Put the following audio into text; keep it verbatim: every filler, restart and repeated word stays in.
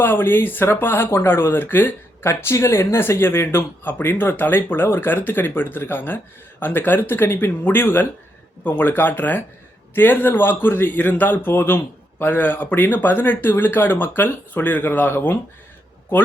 தீபாவளியை சிறப்பாக கொண்டாடுவதற்கு கட்சிகள் என்ன செய்ய வேண்டும் அப்படின்ற தலைப்பில் ஒரு கருத்து கணிப்பு எடுத்திருக்காங்க. அந்த கருத்து கணிப்பின் முடிவுகள் இப்போ உங்களுக்கு காட்டுறேன். தேர்தல் வாக்குறுதி இருந்தால் போதும் அப்படின்னு பதினெட்டு விழுக்காடு மக்கள் சொல்லியிருக்கிறதாகவும்,